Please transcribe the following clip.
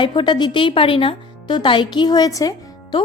ভাইফোঁটা দিতেই পারি না। তো তাই কি হয়েছে, তো।